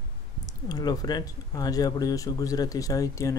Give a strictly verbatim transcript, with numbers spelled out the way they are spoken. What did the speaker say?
Hello friends, આજે આપણે જોઈશું ગુજરાતી સાહિત્ય અને.